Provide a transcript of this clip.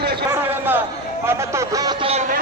ಮತ್ತು ದೇವಸ್ಥಾನ.